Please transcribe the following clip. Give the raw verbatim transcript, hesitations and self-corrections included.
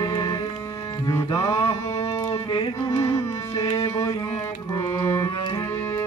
जुदा हो के हमसे वो यूं खो गए।